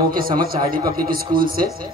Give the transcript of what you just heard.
के समक्ष RD public school से।